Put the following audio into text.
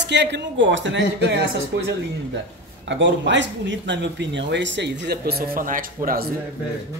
Quem é que não gosta, né, de ganhar essas coisas lindas? Agora, o mais bonito, na minha opinião, é esse aí. Não sei se é porque eu sou fanático por azul.